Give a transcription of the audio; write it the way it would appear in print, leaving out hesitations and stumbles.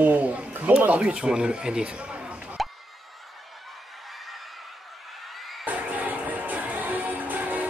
그것만 나중에 오늘 에디슨.